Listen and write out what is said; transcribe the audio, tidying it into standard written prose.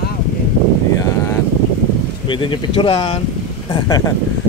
Ayan. Pwede nyo picturean.